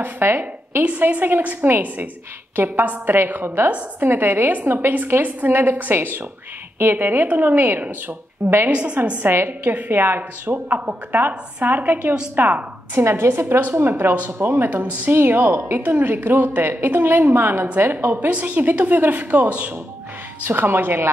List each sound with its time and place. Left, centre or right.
0.0 s a woman's voice: right
0.8 s a woman's voice: right
9.3 s a woman's voice: right
13.0 s a woman's voice: right
20.4 s a woman's voice: right